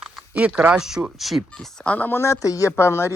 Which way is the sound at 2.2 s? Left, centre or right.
Left.